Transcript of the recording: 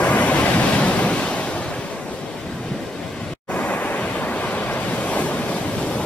(no speech)